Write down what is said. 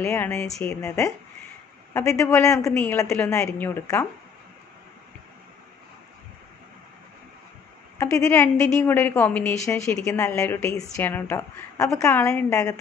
ഞാൻ ചെയ്യുന്നത്. അപ്പോൾ ഇതുപോലെ നമുക്ക് നീളത്തിലൊന്ന് അരിഞ്ഞു കൊടുക്കാം. അപ്പോൾ ഇത് രണ്ടിന്റെയും കൂടെ ഒരു കോമ്പിനേഷൻ ശരിക്കും നല്ലൊരു ടേസ്റ്റിയാണ് കേട്ടോ. അപ്പോൾ കാളൻ ഉണ്ടാകാത്ത.